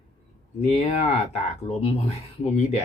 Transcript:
เนี่ย ตากลม บ่มีแดด